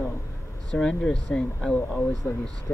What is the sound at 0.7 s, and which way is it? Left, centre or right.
Speech, centre.